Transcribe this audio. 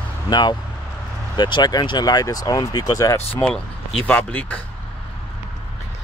Now the check engine light is on because I have small EVAP leak.